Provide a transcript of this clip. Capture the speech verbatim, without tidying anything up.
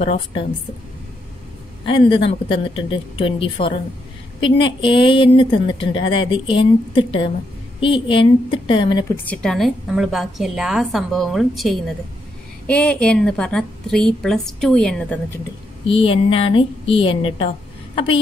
Of terms അതെന്ത് നമുക്ക് തന്നിട്ടുണ്ട്? Twenty four. പിന്നെ എ എൻ തന്നിട്ടുണ്ട്, അതായത് എൻത്ത് ടേം. ഈ എൻത്ത് ടേമിനെ പിടിച്ചിട്ടാണ് നമ്മൾ ബാക്കി എല്ലാ സംഭവങ്ങളും ചെയ്യുന്നത്. എ എൻ എന്ന് പറഞ്ഞാൽ three plus two N തന്നിട്ടുണ്ട്. ഈ എൻ ആണ് ഈ എൻ കേട്ടോ. അപ്പോൾ.